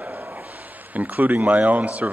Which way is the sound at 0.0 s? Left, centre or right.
Right.